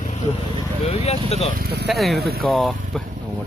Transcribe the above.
Lho iya aku teko. Ketek yang teko. Bah,